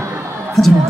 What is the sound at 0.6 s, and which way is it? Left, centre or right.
Speech, centre.